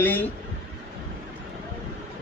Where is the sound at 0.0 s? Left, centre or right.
Centre.